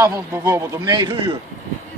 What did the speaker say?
Avond bijvoorbeeld om 9 uur.